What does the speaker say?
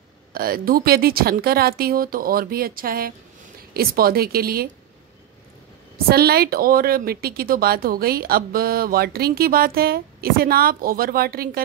धूप यदि छनकर आती हो तो और भी अच्छा है इस पौधे के लिए। सनलाइट और मिट्टी की तो बात हो गई, अब वाटरिंग की बात है। इसे ना आप ओवर वाटरिंग करें।